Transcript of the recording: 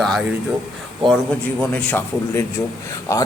আয়ের যোগ, কর্মজীবনে সাফল্যের যোগ। আজ।